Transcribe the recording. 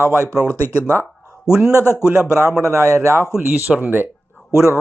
പ്രവർത്തിക്കുന്ന ഉന്നത കുല ബ്രാഹ്മണനായ രാഹുൽ ഈശ്വറിന്റെ ഒരു